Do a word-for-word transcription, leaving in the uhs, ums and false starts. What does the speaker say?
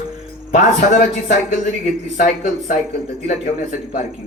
पाच हजाराची सायकल जरी घेतली, सायकल सायकल तर तिला ठेवण्यासाठी पार्किंग.